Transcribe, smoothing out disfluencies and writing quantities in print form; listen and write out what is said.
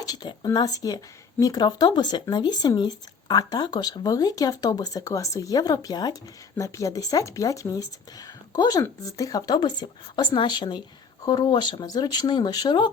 Бачите, у нас є мікроавтобуси на 8 місць, а також великі автобуси класу Євро 5 на 55 місць. Кожен з тих автобусів оснащений хорошими, зручними, широкими.